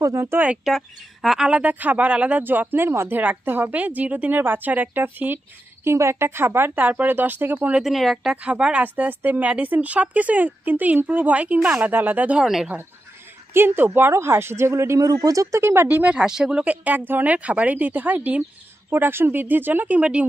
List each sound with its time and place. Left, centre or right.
0.0 s speech: right
0.7 s a woman's voice: centre
1.5 s speech: right
5.9 s speech: right
7.8 s a woman's voice: centre
8.4 s speech: centre
12.4 s a woman's voice: centre
13.5 s speech: right
15.0 s speech: right
15.5 s speech: right
16.0 s speech: centre
16.6 s speech: right
20.0 s speech: right